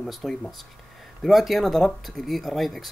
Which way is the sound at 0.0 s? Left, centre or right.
Centre.